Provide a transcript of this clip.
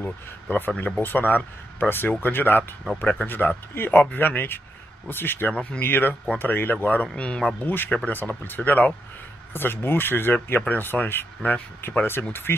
Pela família Bolsonaro para ser o candidato, né, o pré-candidato. E, obviamente, o sistema mira contra ele agora uma busca e apreensão da Polícia Federal. Essas buscas e apreensões, né, que parecem muito